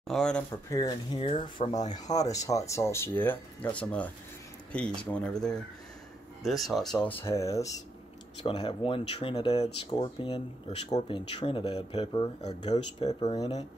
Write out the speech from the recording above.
All right, I'm preparing here for my hottest hot sauce yet. Got some peas going over there. This hot sauce has, it's going to have one Trinidad Scorpion or Scorpion Trinidad pepper, a ghost pepper in it.